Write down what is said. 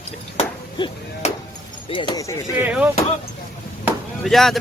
Sige, sige, sige, sige. Tabi dyan, tabi.